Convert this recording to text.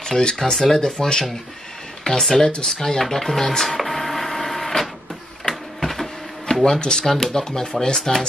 So you can select the function, you can select to scan your document. If you want to scan the document, for instance,